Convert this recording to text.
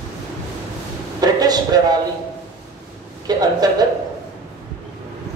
British प्रणाली के अंतर्गत।